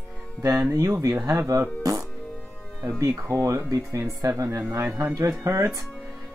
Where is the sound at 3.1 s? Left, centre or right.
Right.